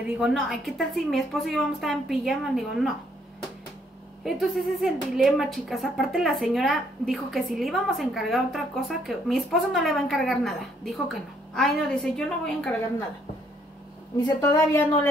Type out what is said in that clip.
Digo, no, ay, ¿qué tal si mi esposo y yo vamos a estar en pijama? Digo, no. Entonces ese es el dilema, chicas. Aparte la señora dijo que si le íbamos a encargar otra cosa, que mi esposo no le va a encargar nada. Dijo que no. Ay, no, dice, yo no voy a encargar nada. Dice, todavía no le